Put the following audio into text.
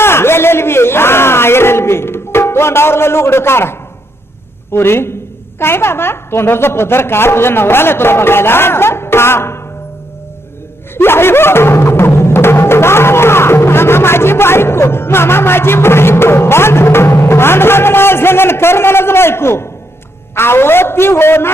LLB. हा, LLB. तोंडावरलं लुगडं काढा. पोरी. काय बाबा? तोंडावरचा पदर का? तुझ्या नवराला तुला बघायला. हा. आई हो. मामा माझी बायको, मामा माझी बायको. बांध बांध मला संगन कर मलाच बायको. अहो, ती होणार.